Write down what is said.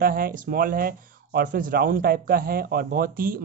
है, स्मॉल है और friends round type का है और बहुत ही।